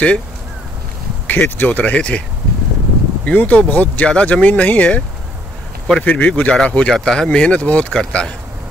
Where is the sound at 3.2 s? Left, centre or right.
Left.